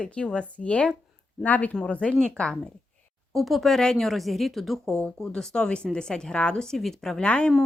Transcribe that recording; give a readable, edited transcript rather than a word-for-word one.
Які у вас є, навіть в морозильній камері. У попередньо розігріту духовку до 180 градусів відправляємо.